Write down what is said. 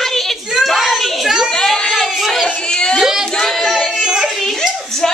It's dirty. You dirty.